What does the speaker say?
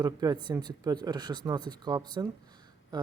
4575 R16 Капсен.